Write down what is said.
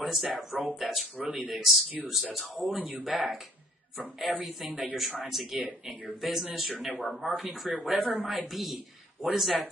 What is that rope that's really the excuse that's holding you back from everything that you're trying to get in your business, your network marketing career, whatever it might be? What is that